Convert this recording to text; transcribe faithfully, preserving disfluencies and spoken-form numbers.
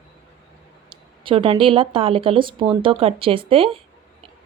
చూడండి, ఇలా తాలికలు స్పూన్తో కట్ చేస్తే.